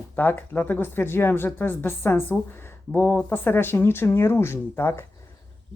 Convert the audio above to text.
tak? Dlatego stwierdziłem, że to jest bez sensu, bo ta seria się niczym nie różni, tak?